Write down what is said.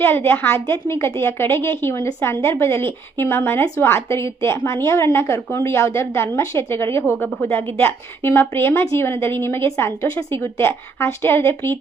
ಅಲ್ಲದೆ ಆಧ್ಯಾತ್ಮಿಕತೆಯ ಕಡೆಗೆ ಈ ಒಂದು ಸಂದರ್ಭದಲ್ಲಿ ನಿಮ್ಮ ಮನಸ್ಸು ಆತರಿಯುತ್ತೆ. ಮನೆಯವರನ್ನ ಕರ್ಕೊಂಡು ಯಾವುದಾದ್ರು ಧರ್ಮಕ್ಷೇತ್ರಗಳಿಗೆ ಹೋಗಬಹುದಾಗಿದೆ. ನಿಮ್ಮ ಪ್ರೇಮ ಜೀವನದಲ್ಲಿ ನಿಮಗೆ ಸಂತೋಷ ಸಿಗುತ್ತೆ. ಅಷ್ಟೇ ಅಲ್ಲದೆ ಪ್ರೀತಿ.